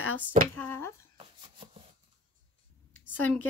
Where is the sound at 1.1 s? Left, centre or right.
Right.